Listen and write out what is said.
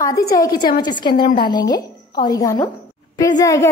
आधी चाय की चम्मच इसके अंदर हम डालेंगे ऑरिगानो। फिर जाएगा।